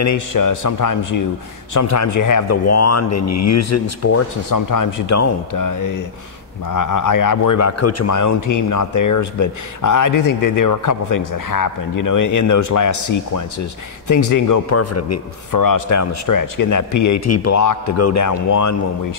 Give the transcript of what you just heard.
Sometimes you have the wand and you use it in sports, and sometimes you don't. I worry about coaching my own team, not theirs, but I do think that there were a couple things that happened, you know, in those last sequences. Things didn't go perfectly for us down the stretch. Getting that PAT block to go down one when we